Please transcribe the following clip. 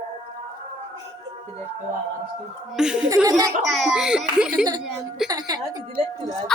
Dilek dua karıştı. Bir dakika ya. Ne diyeceğim? Hadi dilek dile hadi.